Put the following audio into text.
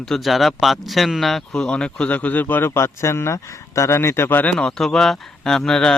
কিন্তু যারা পাচ্ছেন না, অনেক খোঁজাখুঁজির পরেও পাচ্ছেন না, তারা নিতে পারেন, অথবা আপনারা।